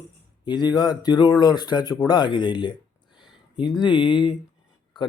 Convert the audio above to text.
ಇದೀಗ ತಿರುವಳ್ಳುವರ್ ಸ್ಟ್ಯಾಚು ಕೂಡ ಆಗಿದೆ ಇಲ್ಲಿ. ಇಲ್ಲಿ.